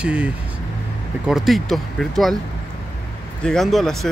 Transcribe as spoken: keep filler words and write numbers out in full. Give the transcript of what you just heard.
Cortito, virtual, llegando a la sede.